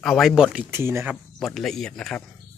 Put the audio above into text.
เอาไว้บดอีกทีนะครับบดละเอียดนะครับ